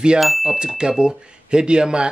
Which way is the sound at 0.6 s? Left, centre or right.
Right.